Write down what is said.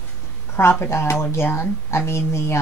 Crop-A-Dile again. I mean the